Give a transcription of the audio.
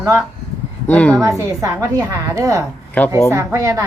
เนาะ เพิ่นก็ว่าสิสร้างวันที่ 5 เด้อ ครับผม ให้สร้างพญานา